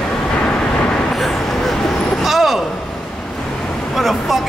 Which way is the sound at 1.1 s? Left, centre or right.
Centre.